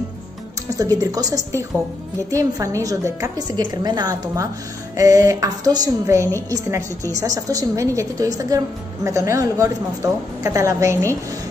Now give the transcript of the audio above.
Στον κεντρικό σας τοίχο, γιατί εμφανίζονται κάποια συγκεκριμένα άτομα, αυτό συμβαίνει ή στην αρχική σας, αυτό συμβαίνει γιατί το Instagram με το νέο αλγόριθμο αυτό καταλαβαίνει.